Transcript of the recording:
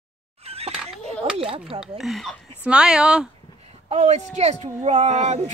Oh, yeah, probably. Smile. Oh, it's just wrong.